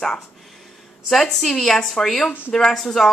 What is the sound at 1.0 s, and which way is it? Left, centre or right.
A woman's voice, centre.